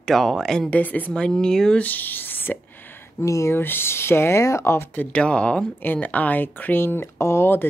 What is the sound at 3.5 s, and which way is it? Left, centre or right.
Speech, left.